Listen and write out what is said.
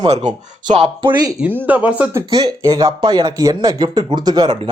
இருக்கும். ஸோ அப்படி இந்த வருஷத்துக்கு எங்கள் அப்பா எனக்கு என்ன கிஃப்ட் கொடுத்துருக்காரு அப்படின்னா.